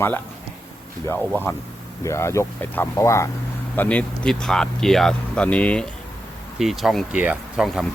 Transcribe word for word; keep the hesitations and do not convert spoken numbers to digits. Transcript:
มาแล้ว เหลือ overhaul เหลือยกไปทำเพราะว่าตอนนี้ที่ถาดเกียร์ตอนนี้ ที่ช่องเกียร์ช่องทำ